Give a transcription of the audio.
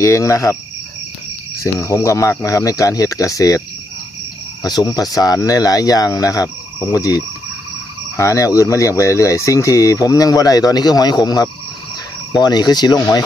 เองนะครับ ซึ่งผมก็มักนะครับ ในการเฮ็ดเกษตร ผสมผสานหลายๆอย่างนะครับ ผมก็สิหาแนวอื่นมาเลี้ยงไปเรื่อยๆ สิ่งที่ผมยังบ่ได้ตอนนี้คือหอยขมครับ บ่อนี่คือสิลงหอย